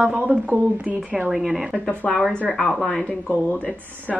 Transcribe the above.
Love all the gold detailing in it. Like the flowers are outlined in gold. It's so